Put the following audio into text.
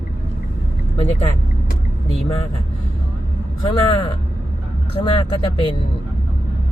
บรรยากาศ ดีมากค่ะ ข้างหน้าก็จะเป็น